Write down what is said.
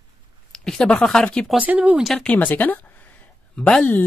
Ikkita bir xil harf kelib qolsa endi bu unchalik qiyin emas ekan. Bal.